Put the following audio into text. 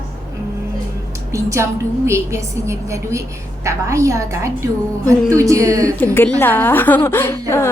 Pinjam duit, biasanya pinjam duit tak bayar, gaduh. Tu je. Gelar. Gelar.